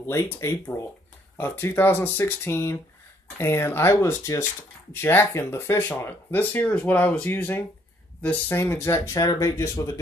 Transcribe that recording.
Late April of 2016, and I was just jacking the fish on it. This here is what I was using. This same exact chatterbait, just with a